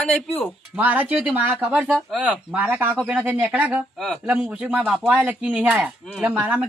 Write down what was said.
નહીં પીવું. મારા ચેવું થયું, મારા ખબર છે? હા. મારા કાકો પેલા થઈને નીકળ્યા કે હા. એટલે હું પૂછ્યું કે મારા બાપુ આયા, લકી નહીં આયા? એટલે મારા.